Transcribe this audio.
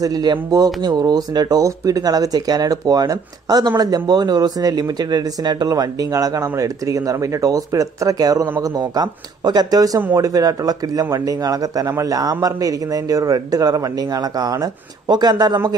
Lamborghini ഉറൂസിന്റെ top speed കണക്ക് check ചെയ്യാനായിട്ട് പോവാണ്. അത് നമ്മുടെ ലംബോർഗിനി ഉറൂസിന്റെ ലിമിറ്റഡ് എഡിഷൻ ആയിട്ടുള്ള വണ്ടിയും കണക്കാണ് നമ്മൾ എടുത്തിരിക്കുന്നത്. പിന്നെ ടോപ്പ് സ്പീഡ് എത്ര കയറും നമുക്ക് നോക്കാം. ഓക്കെ, അത്യാവശ്യം മോഡിഫൈഡ് ആയിട്ടുള്ള കിടിലം വണ്ടിയും കണക്ക് തന്നെ നമ്മൾ ലാമ്പറിന്റെ ഇരിക്കുന്നതിന്റെ ഒരു റെഡ് കളർ വണ്ടിയും കണക്കാണ്. ഓക്കെ, എന്തായാലും നമുക്ക്